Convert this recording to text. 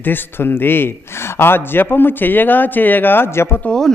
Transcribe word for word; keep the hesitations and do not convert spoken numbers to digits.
సిద్ధిస్తుంది. ఆ జపము చేయగా చేయగా జపతో.